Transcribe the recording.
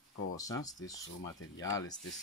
cosa, stesso materiale, stessa.